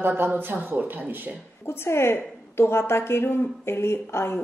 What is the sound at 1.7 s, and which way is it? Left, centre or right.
A woman's voice, left.